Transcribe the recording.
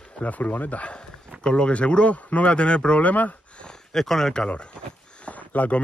La furgoneta. Con lo que seguro no voy a tener problemas es con el calor. La comida.